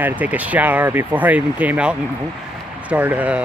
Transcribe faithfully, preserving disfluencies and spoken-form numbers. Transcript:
I had to take a shower before I even came out and started uh,